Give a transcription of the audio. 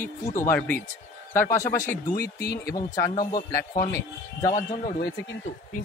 Foot over bridge. তার পাশাপাশি 2, 3 এবং 4 নম্বর প্ল্যাটফর্মে যাওয়ার জন্য রয়েছে কিন্তু।